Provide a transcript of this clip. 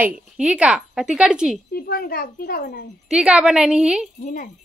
ही का? का तिकडची? ती पण ती का बनाय. ती का बनायनी ही? ही नाही.